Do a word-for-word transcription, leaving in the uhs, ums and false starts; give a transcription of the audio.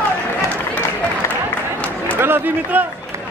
Έλα Δήμητρα.